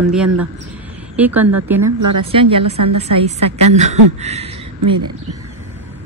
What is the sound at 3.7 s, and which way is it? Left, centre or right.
Speech, right.